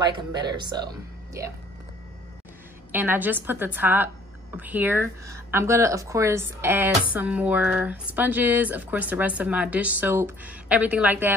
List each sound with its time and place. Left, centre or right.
0.0 s speech: centre
2.9 s speech: centre